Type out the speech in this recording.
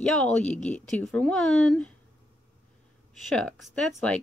Y'all, you get 2 for 1. Shucks, that's like